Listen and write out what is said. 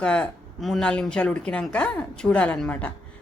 ఒక 3-4 నిమిషాలు ఉడికినాక చూడాలన్నమాట.